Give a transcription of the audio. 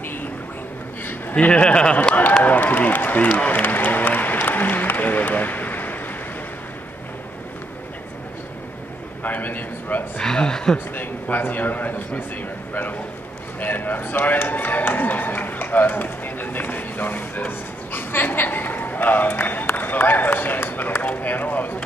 The queen. Yeah. I want to be the queen. Hi, my name is Russ. First thing, Tatiana, I just want to say you're incredible. And I'm sorry that the Emmys seem to think that you don't exist. But my question is for the whole panel. I was